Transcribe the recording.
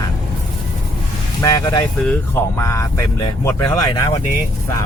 แม่ก็ได้ซื้อของมาเต็มเลย หมดไปเท่าไหร่นะวันนี้